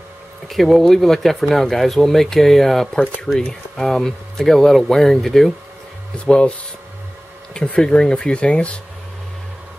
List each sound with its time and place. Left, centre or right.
0.5 s speech: centre
3.3 s speech: centre
3.7 s speech: centre
7.7 s speech: centre